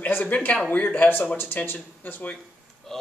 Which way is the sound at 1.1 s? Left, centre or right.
Left.